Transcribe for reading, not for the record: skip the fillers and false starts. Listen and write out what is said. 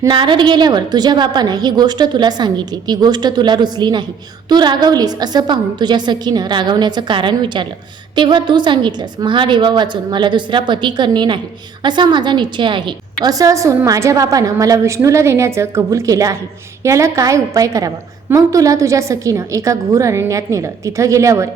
नारद गेल्यावर तुझ्या बापानं ही गोष्ट तुला सांगितली. ती गोष्ट तुला रुचली नाही. तू रागवलीस असं पाहून तुझ्या सखीनं रागवण्याचं कारण विचारलं. तेव्हा तू सांगितलंस, महादेवा वाचून मला दुसरा पती करणे नाही असा माझा निश्चय आहे. असं असून माझ्या बापानं मला विष्णूला देण्याचं कबूल केलं आहे. याला काय उपाय करावा? मग तुला तुझ्या सखीनं एका घोर अरण्यात नेलं. तिथं गेल्यावर.